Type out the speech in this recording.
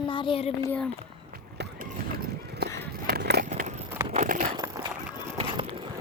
Her yeri biliyorum.